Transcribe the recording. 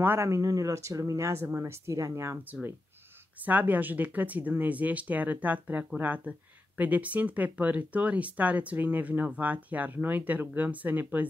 Comoara minunilor ce luminează mănăstirea Neamțului. Sabia judecății dumnezeiești ai arătat prea curată, pedepsind pe părătorii starețului nevinovat, iar noi te rugăm să ne păzești.